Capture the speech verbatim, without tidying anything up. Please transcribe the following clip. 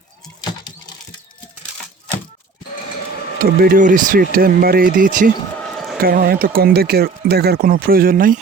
তো ভিডিওর স্পিড আমি বাড়িয়ে দিয়েছি, কারণ অনেকক্ষণ দেখে দেখার কোনো প্রয়োজন নাই।